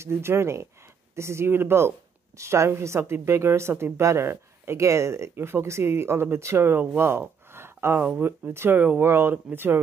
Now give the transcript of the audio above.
New journey. This is you in the boat, striving for something bigger, something better. Again, you're focusing on the material world, material.